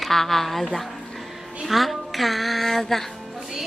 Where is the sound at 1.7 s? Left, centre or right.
Centre.